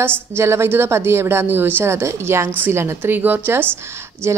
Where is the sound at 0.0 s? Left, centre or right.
Right.